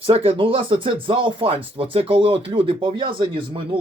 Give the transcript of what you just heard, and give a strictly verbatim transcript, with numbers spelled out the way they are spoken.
Всяке, ну, власне, це заофанство. Це коли от люди пов'язані з минулим.